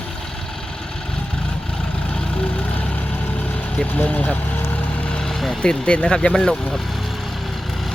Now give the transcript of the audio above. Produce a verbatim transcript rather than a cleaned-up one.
เก็บมุมครับ แหม่ตื่นเต้นนะครับอย่ามันหล่มครับ